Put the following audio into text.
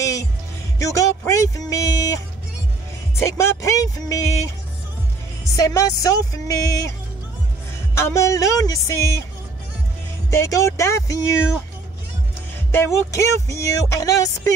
You go pray for me. Take my pain for me. Save my soul for me. I'm alone, you see. They go die for you. They will kill for you, and I speak.